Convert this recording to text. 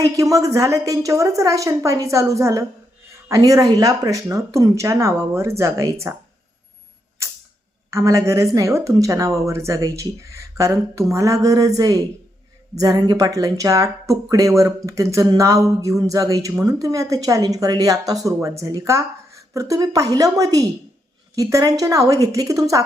की मग झालं, त्यांच्यावरच राशन पाणी चालू झालं. आणि राहिला प्रश्न तुमच्या नावावर जगायचा. आम्हाला गरज नाही हो तुमच्या नावावर जगायची, कारण तुम्हाला गरज आहे जरांगे पाटलांच्या तुकडेवर त्यांचं नाव घेऊन जगायची. म्हणून तुम्ही आता चॅलेंज करायला आता सुरुवात झाली का? तर तुम्ही पाहिलं मधी इतरांचे नावं घेतली की तुमचं.